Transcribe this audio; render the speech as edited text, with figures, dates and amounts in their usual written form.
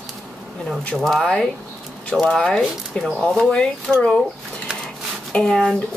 You know, July, July, you know, all the way through. And